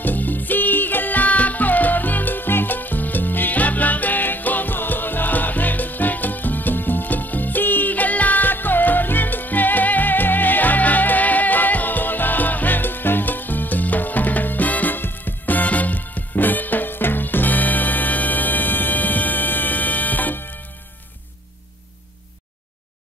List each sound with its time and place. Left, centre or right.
0.0 s music: left